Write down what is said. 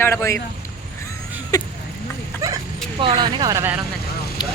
അവിടെ പോയി. പോളോനെ കവറ, വേറെ ഒന്നല്ല.